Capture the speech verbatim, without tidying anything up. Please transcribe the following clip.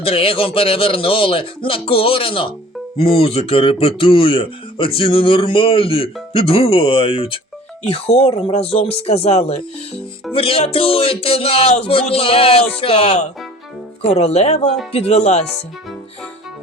Дригом перевернули, накурено. Музика репетує, а ці ненормальні підвивають. І хором разом сказали: Врятуйте нас, будь ласка! Королева підвелася.